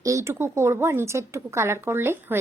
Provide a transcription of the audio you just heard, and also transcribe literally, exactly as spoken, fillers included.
এইটুকু করবো আর নিচেরটুকু কালার করলেই হয়ে।